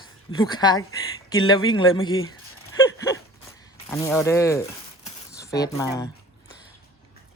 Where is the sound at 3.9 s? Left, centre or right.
Centre.